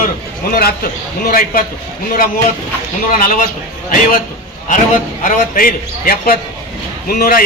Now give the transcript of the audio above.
310, 320, 330, 340, 50, 60, 65, 70, 300.